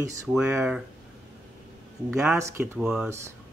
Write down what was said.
Where gasket was.